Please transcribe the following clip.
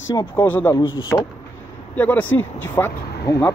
Cima por causa da luz do sol. E agora sim, de fato, vamos lá.